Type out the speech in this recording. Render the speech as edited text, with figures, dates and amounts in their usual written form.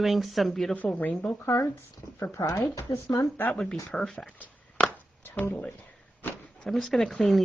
Doing some beautiful rainbow cards for Pride this month. That would be perfect. Totally. So I'm just going to clean